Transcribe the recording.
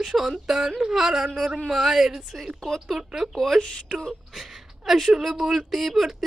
সন্তান হারানোর মায়ের যে কতটা কষ্ট আসলে বলতেই পারতে।